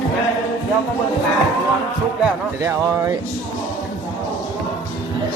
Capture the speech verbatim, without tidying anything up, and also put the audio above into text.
เดี๋ยวมาเบิ่งหน้าว่ามันสุกแล้วเนาะ เดี๋ยวเอา